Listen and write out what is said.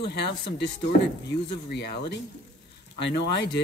Have some distorted views of reality? I know I did.